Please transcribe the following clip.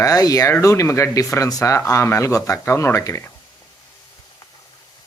ಎರಡು ನಿಮಗೆ ಡಿಫ್ರೆನ್ಸ ಆಮೇಲೆ ಗೊತ್ತಾಗ್ತಾವ ನೋಡಕ್ಕಿರಿ.